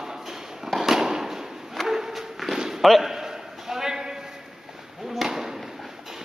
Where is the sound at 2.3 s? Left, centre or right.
Centre.